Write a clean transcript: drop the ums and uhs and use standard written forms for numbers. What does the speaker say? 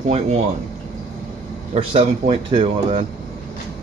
0.1 or 7.2, my bad.